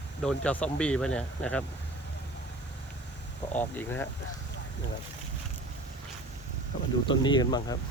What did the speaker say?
โดนเจ้าซอมบี้ไปเนี่ยนะครับ ก็ออกอีกนะฮะ นะครับ มาดูต้นนี้กันบ้างครับ